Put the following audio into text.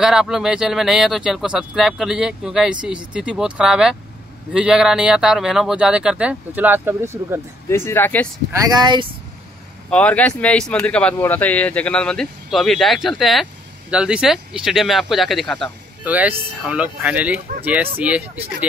अगर आप लोग मेरे चैनल में नहीं है तो चैनल को सब्सक्राइब कर लीजिए, क्योंकि इस स्थिति बहुत खराब है, व्यूज वगैरह नहीं आता और मेहनत बहुत ज़्यादा करते हैं। तो चलो आज का वीडियो शुरू करते हैं। This is Rakesh. Hi guys. और गाइस मैं इस मंदिर का बात बोल रहा था, ये है जगन्नाथ मंदिर। तो अभी डायरेक्ट चलते हैं जल्दी से स्टेडियम में, आपको जाके दिखाता हूँ। तो गाइस हम लोग finally JSCA stadium.